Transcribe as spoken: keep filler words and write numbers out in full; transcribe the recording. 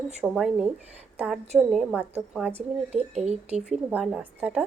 সময় নেই, তার জন্যে মাত্র পাঁচ মিনিটে এই টিফিন বা নাস্তাটা।